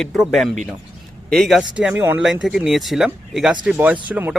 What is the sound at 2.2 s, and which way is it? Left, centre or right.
Speech, centre.